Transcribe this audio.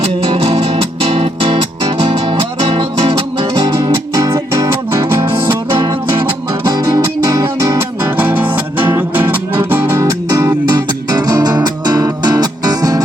Aramadım ama elimdeki telefona, soramadım ama kalbim yine yan yana. Saramadım o bir daha.